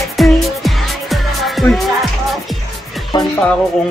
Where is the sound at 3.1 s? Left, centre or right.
Centre.